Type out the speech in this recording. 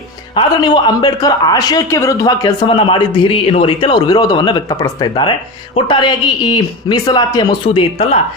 ಆದರೆ ನೀವು ಅಂಬೇಡ್ಕರ್ ಆಶಯಕ್ಕೆ ವಿರುದ್ಧವಾಗಿ ಕೆಲಸವನ್ನ ಮಾಡಿದ್ದೀರಿ ಎನ್ನುವ ರೀತಿಯಲ್ಲಿ ಅವರು ವಿರೋಧವನ್ನು ವ್ಯಕ್ತಪಡಿಸ್ತಾ ಇದ್ದಾರೆ. ಒಟ್ಟಾರೆಯಾಗಿ ಈ ಮೀಸಲಾತಿಯ ಮಸೂದೆ ಇತ್ತಲ್ಲ,